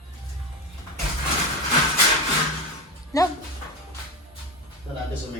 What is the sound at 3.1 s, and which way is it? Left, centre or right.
Speech, centre.